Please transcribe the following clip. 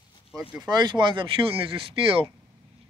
But the first ones I'm shooting is a steel.